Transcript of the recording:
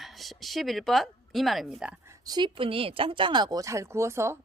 11번 2만원입니다. 수입분이 짱짱하고 잘 구워서.